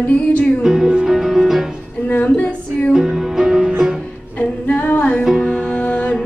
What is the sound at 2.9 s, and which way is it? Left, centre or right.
Music, centre.